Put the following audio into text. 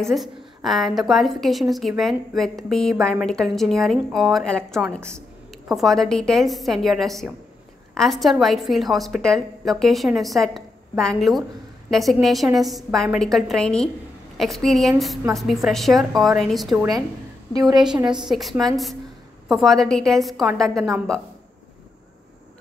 And the qualification is given with BE Biomedical Engineering or Electronics. For further details, send your resume. Aster Whitefield Hospital, location is at Bangalore. Designation is biomedical trainee. Experience must be fresher or any student. Duration is 6 months. For further details, contact the number.